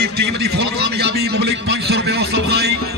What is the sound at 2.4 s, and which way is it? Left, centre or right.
Music, right.